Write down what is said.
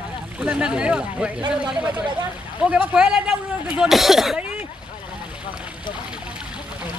Lần lần đấy rồi. Ok bác Quế lên đâu rồi đấy.